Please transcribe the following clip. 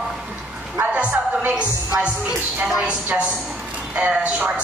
I just have to mix my speech. Anyway, it's just a short.